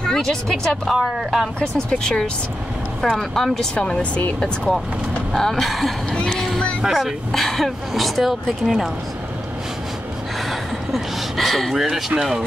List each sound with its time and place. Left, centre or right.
0.0 s speech: centre
0.9 s speech: centre
1.9 s speech: centre
3.7 s speech: centre
4.4 s speech: centre
6.2 s a sound: centre
6.8 s speech: centre
10.5 s a sound: centre
12.2 s speech: centre